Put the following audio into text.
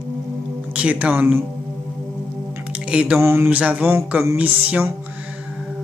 qui est en nous et dont nous avons comme mission.